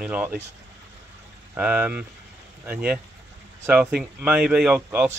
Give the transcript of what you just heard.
Like this. And yeah, so I think maybe I'll